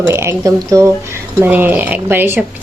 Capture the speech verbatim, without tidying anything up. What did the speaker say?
একদম তো মানে একবারে সব।